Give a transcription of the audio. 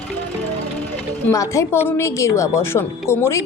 মাথায় পরনে গেরুয়া বসন, কোমরে।